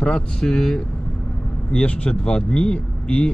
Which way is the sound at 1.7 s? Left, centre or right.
Left.